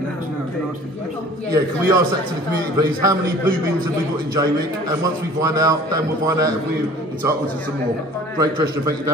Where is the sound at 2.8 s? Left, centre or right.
Centre.